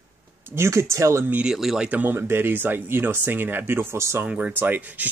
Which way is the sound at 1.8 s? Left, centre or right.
Right.